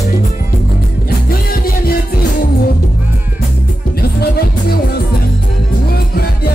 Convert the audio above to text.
Yɛatɔ yɛ deɛ ne ɛte wuo. Nanso ɔdɔ tumi wɔ sɛ wuo kura deɛ.